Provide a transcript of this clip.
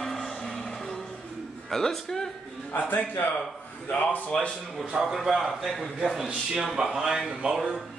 That looks good. I think the oscillation that we're talking about, I think we definitely shim behind the motor.